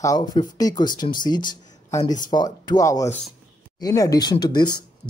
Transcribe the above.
Have 50 questions each and is for 2 hours. In addition to this,